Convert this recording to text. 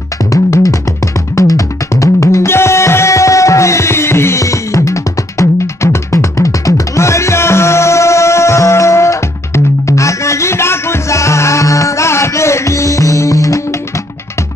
Jébì mo rí o, Àkànjí dákun sáà mi.